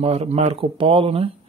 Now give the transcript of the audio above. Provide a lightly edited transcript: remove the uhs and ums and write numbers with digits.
Marco Polo, né?